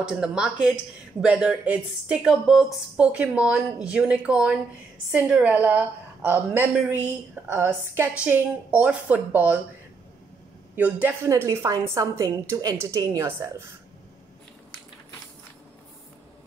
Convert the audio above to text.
In the market, whether it's sticker books, Pokemon, unicorn, Cinderella, memory, sketching, or football, you'll definitely find something to entertain yourself.